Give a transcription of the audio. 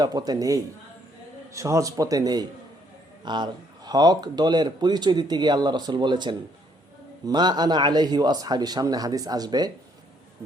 পথে নেই, সহজ পথে নেই। আর হক দলের পরিচয় দিতে গিয়ে আল্লাহ রসুল বলেছেন, মা আনা আলাইহি ও আসহাবি, সামনে হাদিস আসবে।